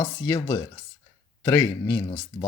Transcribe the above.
У нас є вираз 3 мінус 2.